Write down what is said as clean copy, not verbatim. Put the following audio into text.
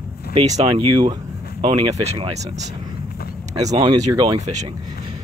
based on you owning a fishing license, as long as you're going fishing.